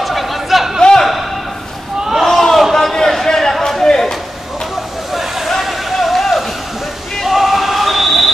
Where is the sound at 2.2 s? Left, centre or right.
Centre.